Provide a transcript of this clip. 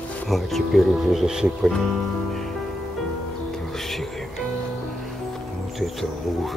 А теперь уже засыпали пластиками. Вот это лужа.